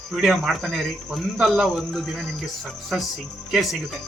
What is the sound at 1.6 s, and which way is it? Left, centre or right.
Speech, centre.